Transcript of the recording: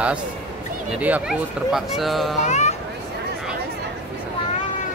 Jadi aku terpaksa.